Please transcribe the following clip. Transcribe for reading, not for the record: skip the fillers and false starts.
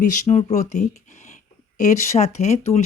বিষ্ণুর প্রতীক। এর সাথে।